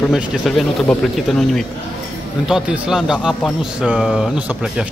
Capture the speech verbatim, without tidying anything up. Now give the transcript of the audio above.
Primește servie, nu trebuie plătită, nu nimic. În toată Islanda apa nu se, nu se plătește.